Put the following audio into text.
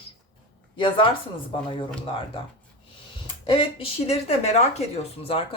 Yazarsınız bana yorumlarda. Evet, bir şeyleri de merak ediyorsunuz arkadaşlar.